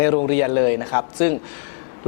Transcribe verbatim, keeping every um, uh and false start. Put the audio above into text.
ในโรงเรียนเลยนะครับ ซึ่ง